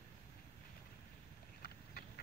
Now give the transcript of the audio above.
(no speech)